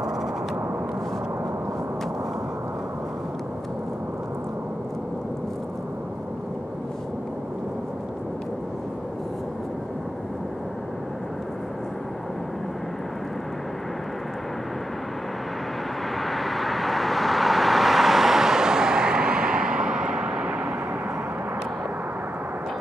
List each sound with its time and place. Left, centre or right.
16.2 s vehicle: centre; by 20.6 s right